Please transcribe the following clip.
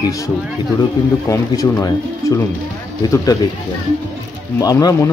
দৃশ্য, ভেতরেও কিন্তু কম কিছু নয়। চলুন ভেতরটা দেখতে। আপনারা মনে